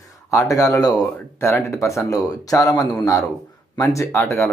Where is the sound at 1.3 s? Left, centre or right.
Left.